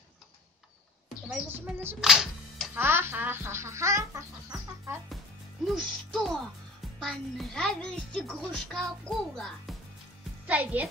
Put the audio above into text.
Давай нажимай, нажимай. Ха-ха-ха-ха-ха-ха-ха-ха. Ну что, понравилась игрушка акула? Совет.